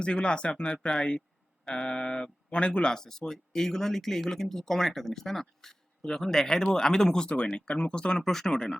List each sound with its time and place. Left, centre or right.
0.0 s speech: left
8.2 s speech: centre